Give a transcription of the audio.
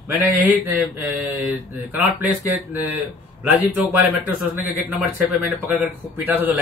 मैंने यही Connaught place के राजीव चौक वाले मेट्रो स्टेशन के गेट नंबर 6 पे मैंने पकड़ कर खूब पीटा था, जो।